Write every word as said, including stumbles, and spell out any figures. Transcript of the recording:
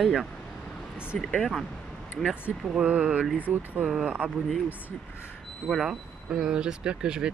Sid R. Merci pour euh, les autres euh, abonnés aussi. Voilà, euh, j'espère que je vais